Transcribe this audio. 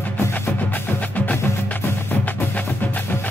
(no speech)